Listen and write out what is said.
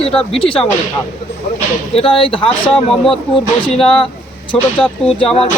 এটা ব্রিটিশ আমলের খাল। এটা এই ধারসা, মোহাম্মদপুর, বসিনা, ছোট চাঁদপুর, জামাল।